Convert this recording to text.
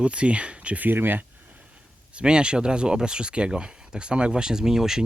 Instytucji czy firmie. Zmienia się od razu obraz wszystkiego. Tak samo jak właśnie zmieniło się.